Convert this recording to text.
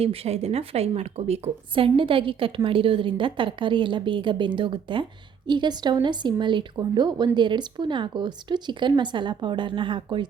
ನಿಮಿಷ ಇದನ್ನು ಫ್ರೈ ಮಾಡ್ಕೋಬೇಕು. ಸಣ್ಣದಾಗಿ ಕಟ್ ಮಾಡಿರೋದ್ರಿಂದ ತರಕಾರಿ ಎಲ್ಲ ಬೇಗ ಬೆಂದೋಗುತ್ತೆ. ಈಗ ಸ್ಟವ್ನ ಸಿಮ್ಮಲ್ಲಿ ಇಟ್ಕೊಂಡು 1-2 ಸ್ಪೂನ್ ಆಗುವಷ್ಟು ಚಿಕನ್ ಮಸಾಲ ಪೌಡರ್ನ ಹಾಕ್ಕೊಳ್ತಾ.